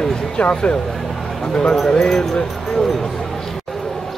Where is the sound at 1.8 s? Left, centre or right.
Left.